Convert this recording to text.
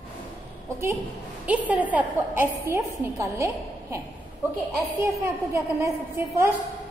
Okay, इस तरह से आपको HCF निकालने हैं। ओके, HCF में आपको क्या करना है, सबसे फर्स्ट।